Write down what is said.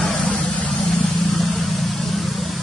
(no speech)